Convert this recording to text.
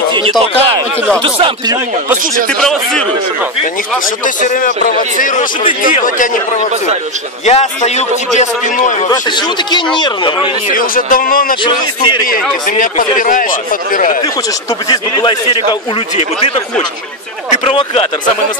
Не толкай. Ну ты сам, послушай, ты провоцируешь. Да никто, что ты все время провоцируешь, Что ты делаешь? никто тебя не провоцирует. Я стою к тебе спиной. Ребята, чего вы такие нервные? Ты уже давно на краю ступеньки, ты меня подпираешь и подпираешь. Ты хочешь, чтобы здесь была истерика у людей. Вот ты это хочешь. Ты провокатор, самый настоящий.